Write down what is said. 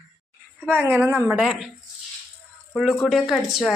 അപ്പോൾ അങ്ങനെ നമ്മുടെ ഉള്ളിക്കൂടിയൊക്കെ അടിച്ചു.